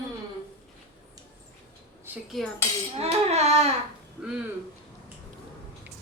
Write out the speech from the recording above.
Shaki.